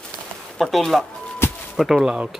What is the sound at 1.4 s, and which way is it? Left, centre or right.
Music, left.